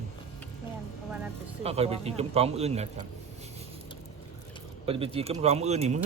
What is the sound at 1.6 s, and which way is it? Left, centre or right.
Speech, centre.